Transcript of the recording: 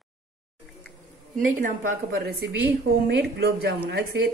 இன்னைக்கு நாம் பார்க்க போகிற ரெசிபி ஹோம்மேட் குலோப் ஜாமுன். அதுக்கு செய்ய